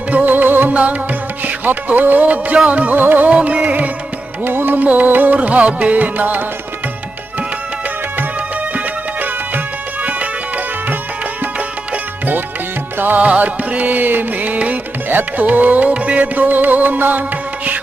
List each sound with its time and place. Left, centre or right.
0.1 s music: right
0.7 s music: right
3.2 s music: right
4.4 s music: right
5.4 s music: right
10.0 s music: right
13.1 s music: right